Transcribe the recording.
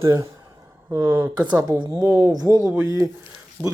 Кацапу в голову і.